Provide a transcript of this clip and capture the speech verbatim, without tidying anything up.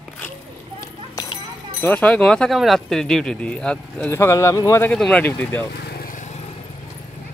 তোমরা সবাই ঘুমা থাকে, আমি রাত্রে ডিউটি দিই, আর সকালে আমি ঘুমা থাকি, তোমরা ডিউটি দাও।